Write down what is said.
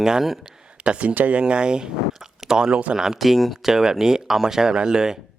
งั้นตัดสินใจยังไง ตอนลงสนามจริง เจอแบบนี้เอามาใช้แบบนั้นเลย